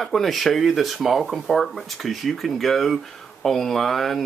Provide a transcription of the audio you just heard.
I'm not going to show you the small compartments because you can go online.